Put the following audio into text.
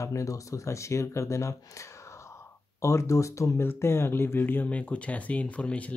अपने दोस्तों के साथ शेयर कर देना। और दोस्तों मिलते हैं अगली वीडियो में कुछ ऐसी इन्फॉर्मेशन।